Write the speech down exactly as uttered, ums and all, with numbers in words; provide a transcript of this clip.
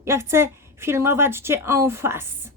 Ja chcę filmować cię en face.